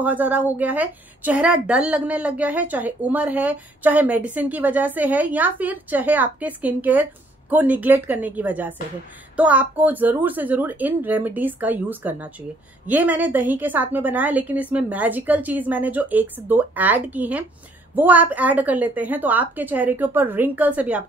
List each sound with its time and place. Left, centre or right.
0.0 s a woman's voice: centre